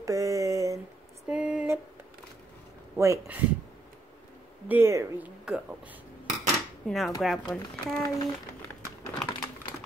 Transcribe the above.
Open. Snip. Wait. There we go. Now grab one patty.